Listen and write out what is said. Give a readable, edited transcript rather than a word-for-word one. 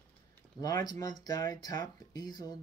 Large month die, top easel.